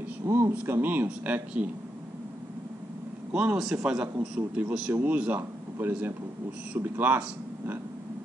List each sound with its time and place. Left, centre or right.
0.2 s speech: right; by 1.7 s centre
3.5 s a man's voice: centre; by 7.8 s right